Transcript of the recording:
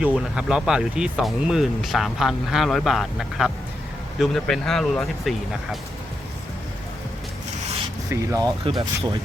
นะครับล้อเปล่าอยู่ที่ 23,500 บาทนะครับ ดูมันจะเป็น5รู114นะครับ สีล้อคือแบบสวย